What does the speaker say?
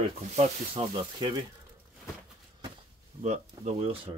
Very compact, it's not that heavy, but the wheels are